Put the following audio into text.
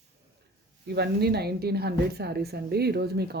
ఇవన్నీ 1900 శారీస్ అండి. ఈరోజు మీకు.